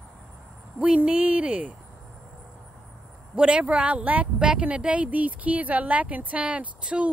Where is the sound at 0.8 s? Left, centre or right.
Centre.